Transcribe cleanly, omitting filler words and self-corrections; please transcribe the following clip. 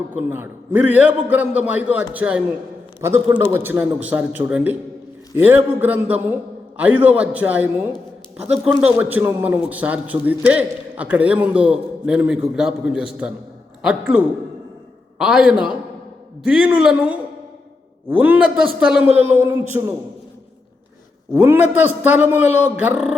కోరుకున్నాడు. మీరు యోబు గ్రంథము 5వ అధ్యాయము 11వ వచనాన్ని ఒకసారి చూడండి. యోబు గ్రంథము 5వ అధ్యాయము 11వ వచనం మనం ఒకసారి చదివితే అక్కడ ఏముందో నేను మీకు జ్ఞాపకం చేస్తాను. అట్లు ఆయన దీనులను ఉన్నత స్థలములలో నుంచును, ఉన్నత స్థలములలో.